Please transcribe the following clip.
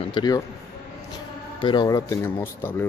Anterior, pero ahora tenemos tablero.